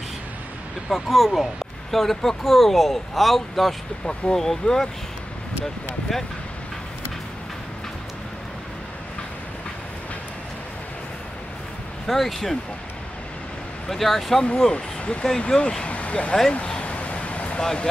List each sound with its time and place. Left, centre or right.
0.8 s speech: centre
4.0 s speech: centre
12.1 s speech: centre
13.8 s speech: centre; by 16.3 s left
16.6 s a sound: left